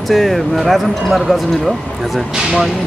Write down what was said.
चाहिँ राजन कुमार गजमेर हो। हजुर। म।